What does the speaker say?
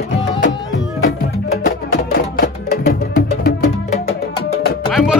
Baye Mor.